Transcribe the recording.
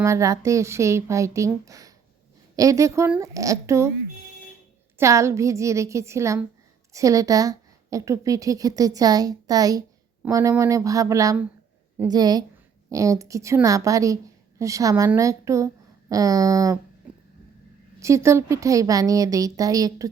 আমার রাতে এসে এই ফাইটিং। এই দেখুন, একটু চাল ভিজিয়ে রেখেছিলাম, ছেলেটা একটু পিঠে খেতে চায়, তাই মনে মনে ভাবলাম যে কিছু না পারি সামান্য একটু চিতল পিঠাই বানিয়ে দিই। তাই একটু।